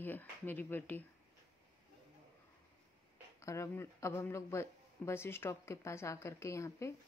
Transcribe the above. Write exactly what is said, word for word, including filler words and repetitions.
है मेरी बेटी। और अब अब हम लोग बस स्टॉप के पास आकर के यहाँ पे।